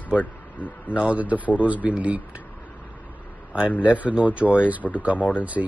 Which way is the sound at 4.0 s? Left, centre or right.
Right.